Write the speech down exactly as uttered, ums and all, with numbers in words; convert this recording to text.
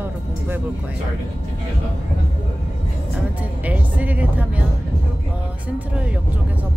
공부해 볼 거예요. 아무튼 엘쓰리를 타면 어, 센트럴역 쪽에서.